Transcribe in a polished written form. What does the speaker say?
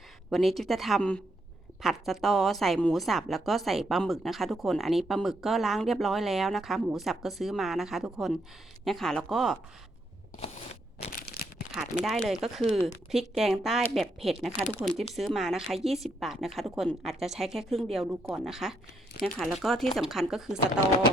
วันนี้จิ๊บจะทำ ผัดสตอใส่หมูสับแล้วก็ใส่ปลาหมึกนะคะ ทุกคนอันนี้ปลาหมึกก็ล้างเรียบร้อยแล้วนะคะ หมูสับก็ซื้อมานะคะ ทุกคนเนี่ยค่ะแล้วก็ ขาดไม่ได้เลยก็คือพริกแกงใต้แบบเผ็ดนะคะ ทุกคนจิ๊บซื้อมานะคะ 20 บาทนะคะ ทุกคนอาจจะใช้แค่ครึ่งเดียวดูก่อนนะคะเนี่ยค่ะแล้วก็ที่สำคัญก็คือสตอ